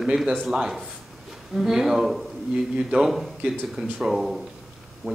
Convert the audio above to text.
Maybe that's life. You know, you don't get to control.